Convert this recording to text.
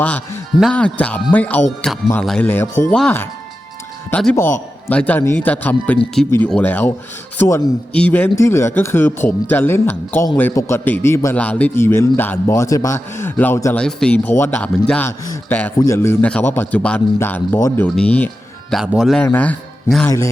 ว่าน่าจะไม่เอากลับมาไลฟ์แล้ว เพราะว่า ตามที่บอกหลังจากนี้จะทำเป็นคลิปวิดีโอแล้ว ส่วนอีเวนท์ที่เหลือก็คือผมจะเล่นหลังกล้องเลยปกติที่เวลาเล่นอีเวนต์ด่านบอสใช่ปะเราจะ live stream เพราะว่าด่านมันยาก แต่คุณอย่าลืมนะครับว่าปัจจุบันด่านบอสเดี๋ยวนี้ ด่านบอสแรกนะ ง่ายแ